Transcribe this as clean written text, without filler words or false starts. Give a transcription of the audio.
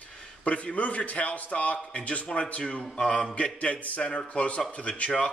But if you move your tailstock and just wanted to get dead center close up to the chuck,